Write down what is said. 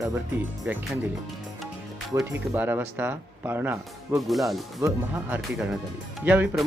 वरती व्याख्यान दिले व ठीक 12 वाजता पाळणा व गुलाल व महाआरती करण्यात आली. यावेळी प्रमुख.